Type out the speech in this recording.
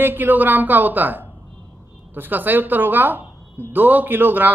Kilogram का होता है? तो इसका सही उत्तर होगा 2 किलोग्राम।